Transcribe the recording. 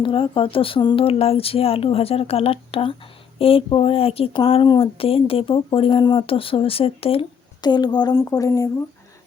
বন্ধুরা, কত সুন্দর লাগছে আলু ভাজার কালারটা। এরপর একই কড়ার মধ্যে দেব পরিমাণ মতো সরষের তেল। তেল গরম করে নেব।